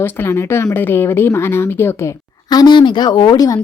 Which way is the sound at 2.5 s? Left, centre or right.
Left.